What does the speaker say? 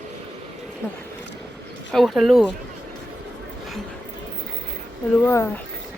พระพุทธรูป ไม่รู้ว่า